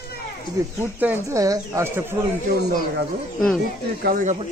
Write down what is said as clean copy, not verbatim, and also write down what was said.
ఇది పూర్తి అయితే ఆ స్టెప్స్ కూడా ఉంటే ఉండేవాళ్ళు కాదు, పూర్తి కాలేదు కాబట్టి.